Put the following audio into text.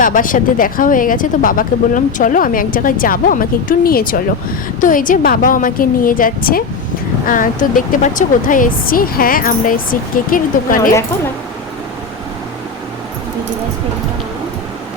বাবার সাথে দেখা হয়ে গেছে, তো বাবাকে বললাম চলো আমি এক জায়গায় যাব, আমাকে একটু নিয়ে চলো। তো এই যে বাবাও আমাকে নিয়ে যাচ্ছে। তো দেখতে পাচ্ছ কোথায় এসছি? হ্যাঁ, আমরা এসছি কেকের দোকানে। লেখো।